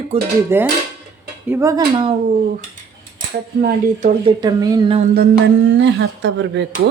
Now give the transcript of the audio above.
ಕುದ್ದಿದೆ. ಇವಾಗ ನಾವು ಕಟ್ ಮಾಡಿ ತೊಳೆದಿಟ್ಟ ಮೀನನ್ನ ಒಂದೊಂದನ್ನೇ ಹಾಕ್ತಾ ಬರಬೇಕು.